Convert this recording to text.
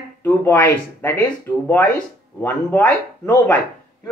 Two boys, that is two boys, one boy, no boy.